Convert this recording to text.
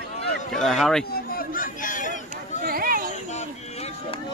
Get there, Harry.